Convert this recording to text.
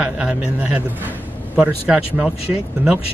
I had the butterscotch milkshake. The milkshake.